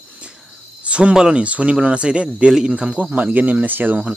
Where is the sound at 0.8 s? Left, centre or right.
Right.